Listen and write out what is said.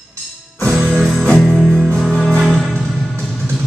(no speech)